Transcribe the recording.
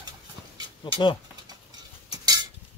Токто.